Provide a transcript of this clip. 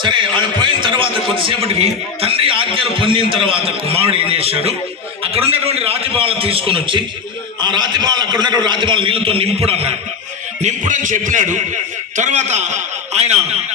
సరే, ఆమె పోయిన తర్వాత కొద్దిసేపటికి తండ్రి ఆజ్ఞను పొందిన తర్వాత కుమారుడు ఏం చేశాడు? అక్కడ ఉన్నటువంటి రాతిబాల తీసుకొని వచ్చి ఆ రాతిబాల అక్కడ ఉన్నటువంటి రాతిబాల నీళ్ళతో నింపుడు అన్నాడు. నింపుడని చెప్పినాడు. తర్వాత ఆయన